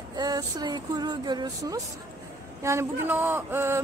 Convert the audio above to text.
Sırayı, kuyruğu görüyorsunuz. Yani bugün o